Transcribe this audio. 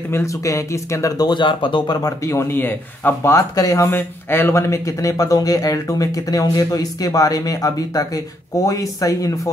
मिल चुके हैं कि इसके अंदर 2000 पदों पर भर्ती होनी है। अब बात करें हम L1 में कितने पद होंगे, L2 में कितने होंगे, तो इसके बारे में अभी तक कोई सही।